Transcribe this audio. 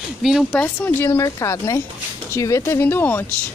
Vim num péssimo dia no mercado, né? Devia ter vindo ontem.